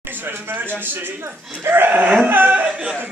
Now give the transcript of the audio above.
Emergency.